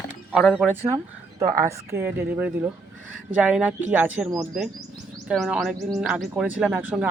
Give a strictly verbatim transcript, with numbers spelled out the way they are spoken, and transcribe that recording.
Order করেছিলাম, তো আজকে ডেলিভারি দিল। জানি না কী আছে এর মধ্যে, কেননা অনেক দিন আগে করেছিলাম একসঙ্গে।